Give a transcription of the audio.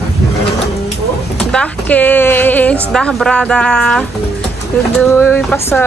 Dag Kees, dag Brada. Doei doei, pas.